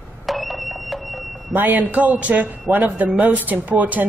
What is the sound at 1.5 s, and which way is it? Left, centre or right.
A woman's voice, right.